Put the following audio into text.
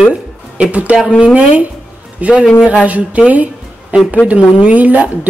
Et pour terminer, je vais venir rajouter un peu de mon huile de